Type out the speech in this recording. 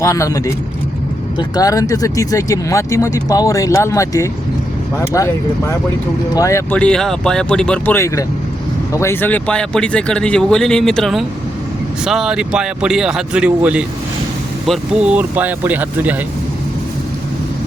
पानामध्ये. तर कारण त्याचं तीच आहे की मातीमध्ये पावर आहे, लाल माती आहे. पायापडी आहे इकडे, पायापडी केवढी आहे? पायापडी, हा पायापडी भरपूर आहे इकडे. हो का, ही सगळी पायापडीचं इकडे जे उगवली नाही मित्रांनो, सारी पायापडी हातजोडी उगवली, भरपूर पायापडी हातजोडी आहे.